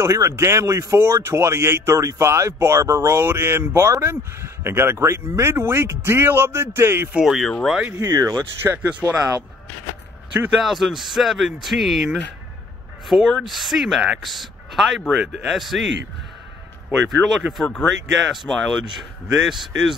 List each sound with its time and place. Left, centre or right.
0.0 s speech: right
7.2 s speech: centre
7.9 s speech: right
8.6 s speech: right
10.6 s speech: centre
17.1 s speech: centre